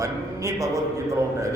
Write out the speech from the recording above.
అన్నీ భగవద్గీతలో ఉంటాయి.